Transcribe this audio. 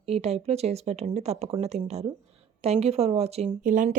ఈ టైప్లో చేసి పెట్టండి, తప్పకుండా తింటారు. Thank you for watching. ఇలాంటి.